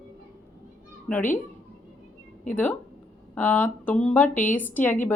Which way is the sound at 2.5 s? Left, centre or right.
Centre.